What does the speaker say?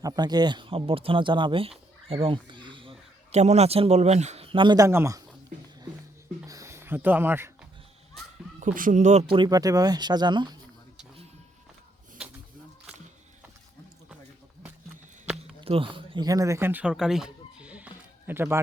আপনাকে অভ্যর্থনা জানাবে এবং কেমন আছেন বলবেন। নামি দাঙ্গামা হয়তো আমার খুব সুন্দর পরিপাটিভাবে সাজানো। তো এখানে দেখেন সরকারি একটা বাড়ি।